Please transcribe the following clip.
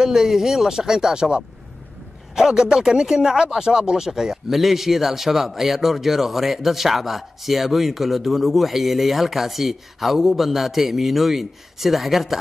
Leeyihiin la shaqaynta Al-Shabaab. Xoogga dalka ninkii nacab Al-Shabaab buu la shaqeeya. Maleeshiyada Al-Shabaab ayaa dhowr jeeroo hore dad shacab ah siyaabooyin kala duwan ugu waxyeeleeyay halkaasi, ha ugu badnaatee miinooyin sida hagarta.